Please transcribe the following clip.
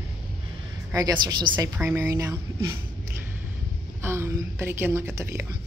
Or I guess we're supposed to say primary now. But again, look at the view.